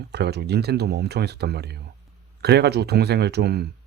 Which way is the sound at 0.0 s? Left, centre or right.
Right.